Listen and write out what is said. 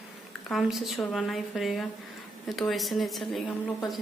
काम से छुड़वाना ही पड़ेगा, नहीं तो ऐसे नहीं चलेगा हम लोग का।